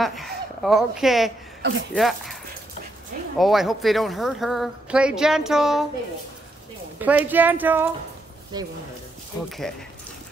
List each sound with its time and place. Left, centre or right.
0.0 s speech: centre
1.6 s speech: right
2.0 s speech: centre
3.3 s speech: centre
7.0 s speech: centre